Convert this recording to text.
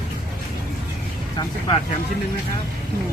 30 บาทแถมชิ้นหนึ่งนะครับ